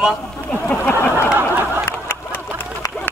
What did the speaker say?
吗？